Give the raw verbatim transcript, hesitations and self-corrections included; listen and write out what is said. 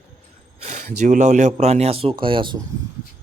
जीव लावल्यावर प्राणी असो काय असो.